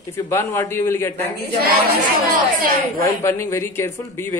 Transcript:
If you burn, what you will get? Magnesium oxide. While burning, very careful, be